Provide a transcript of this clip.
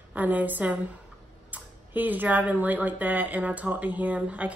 I know, so he's driving late like that, and I talked to him.